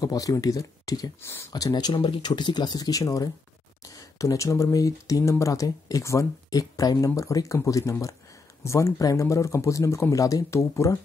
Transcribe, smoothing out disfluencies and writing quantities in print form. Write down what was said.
Positive integer, ठीक है। अच्छा, नेचुरल नंबर की एक छोटी सी क्लासिफिकेशन और है। तो नेचुरल नंबर में ये तीन नंबर आते हैं, एक 1, एक प्राइम नंबर और एक composite number. 1, prime number और कंपोजिट नंबर को मिला दें तो वो पूरा